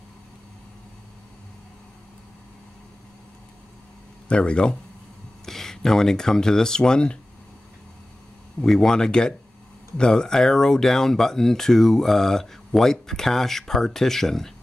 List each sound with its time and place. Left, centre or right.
4.3 s speech: centre
8.5 s speech: centre